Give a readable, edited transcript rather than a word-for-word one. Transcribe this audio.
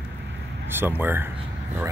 Somewhere around.